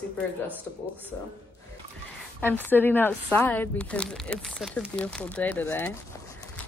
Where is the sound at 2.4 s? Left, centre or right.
Centre.